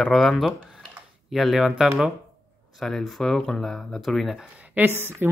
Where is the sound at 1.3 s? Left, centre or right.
Centre.